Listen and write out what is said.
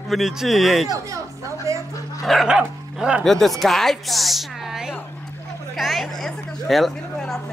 Bonitinho, gente. Meu Deus, cai. Cai. Ela...